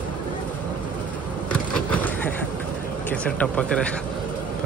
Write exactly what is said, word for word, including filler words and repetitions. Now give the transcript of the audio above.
कैसे टपक रहे।